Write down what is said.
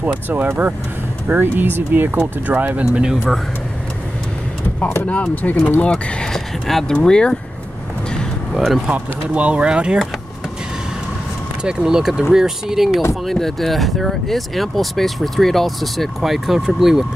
Whatsoever. Very easy vehicle to drive and maneuver. Popping out and taking a look at the rear. Go ahead and pop the hood while we're out here. Taking a look at the rear seating, you'll find that there is ample space for three adults to sit quite comfortably with